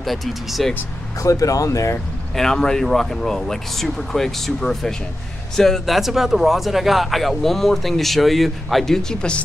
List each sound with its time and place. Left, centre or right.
0.0 s speech: centre
1.2 s speech: left
2.3 s speech: centre
5.9 s speech: centre